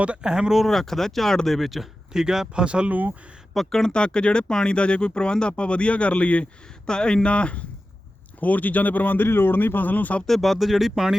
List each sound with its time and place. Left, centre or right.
0.2 s speech: centre
0.7 s speech: centre
2.1 s speech: centre
2.6 s speech: right
3.7 s speech: centre
3.9 s speech: left
6.8 s speech: left
8.4 s speech: left
10.2 s speech: centre